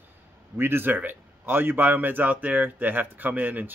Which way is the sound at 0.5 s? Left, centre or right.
Right.